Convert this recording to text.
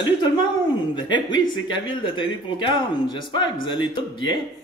Salut tout le monde! Ben oui, c'est Camille de Télé Procam. J'espère que vous allez tous bien.